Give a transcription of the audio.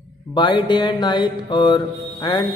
By day and night और and.